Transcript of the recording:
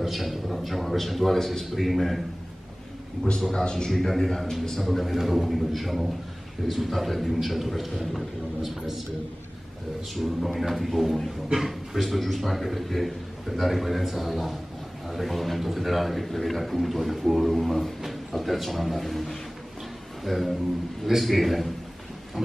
Però diciamo, la percentuale si esprime in questo caso sui candidati, essendo candidato unico, diciamo, il risultato è di un 100% perché vengono espresse sul nominativo unico. Questo è giusto anche perché per dare coerenza al regolamento federale che prevede appunto il quorum al terzo mandato. Le schede.